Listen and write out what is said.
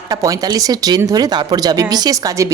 8:45-এর train ধরে তারপর যাবে, বিশেষ কাজে।